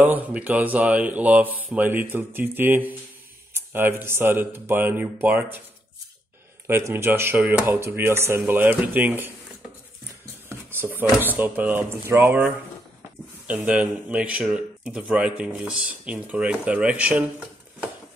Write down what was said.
Because I love my little TT, I've decided to buy a new part. Let me just show you how to reassemble everything. So first open up the drawer and then make sure the writing is in correct direction.